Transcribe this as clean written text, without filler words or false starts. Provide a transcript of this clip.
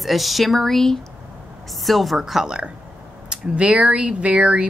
A shimmery silver color. Very, very